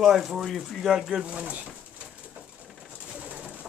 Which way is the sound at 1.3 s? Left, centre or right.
Right.